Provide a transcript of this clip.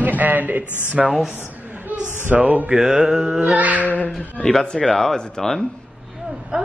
And it smells so good. Are you about to take it out? Is it done? Oh.